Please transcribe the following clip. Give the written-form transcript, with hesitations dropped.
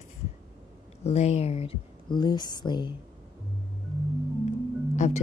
Layered loosely of.